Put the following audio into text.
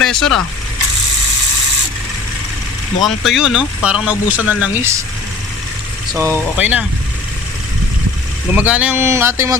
Compressor ah. Mukhang tuyo, no? Parang naubusan ng langis. So, okay na. Gumagana yung ating.